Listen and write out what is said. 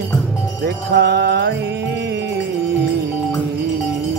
ଦେଖାଇ।